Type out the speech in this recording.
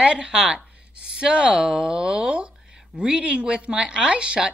Red hot. So, reading with my eyes shut.